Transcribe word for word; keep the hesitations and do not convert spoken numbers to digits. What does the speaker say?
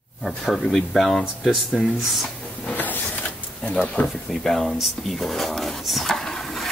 Our perfectly balanced pistons and our perfectly balanced eagle rods.